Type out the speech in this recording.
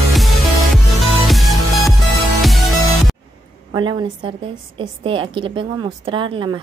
Hola, buenas tardes. Aquí les vengo a mostrar la